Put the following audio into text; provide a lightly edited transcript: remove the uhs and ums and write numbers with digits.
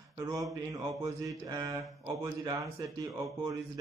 Robed in opposite arms, T opposed.